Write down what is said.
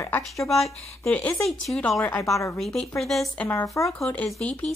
Extra buck. There is a $2 Ibotta rebate for this, and my referral code is VP.